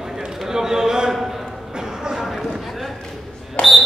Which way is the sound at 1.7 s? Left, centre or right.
Right.